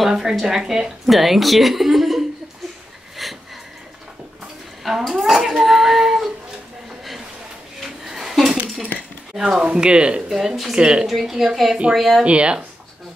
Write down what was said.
Love her jacket. Thank you. All right, Madeline. No. Good. Good. She's eating and drinking okay for you? Yeah.